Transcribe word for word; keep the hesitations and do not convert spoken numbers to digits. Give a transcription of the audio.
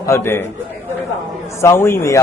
ဟုတ်တယ်စောင်းဝိမေ။